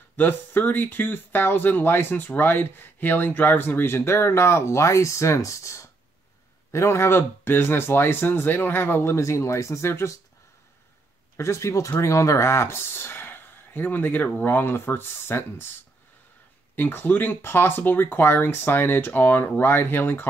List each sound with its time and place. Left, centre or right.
0.1 s speech: left
11.3 s speech: left
16.7 s speech: left